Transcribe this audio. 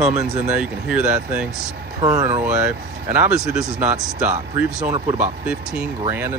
Cummins in there. You can hear that thing purring away. And obviously this is not stock. Previous owner put about 15 grand in.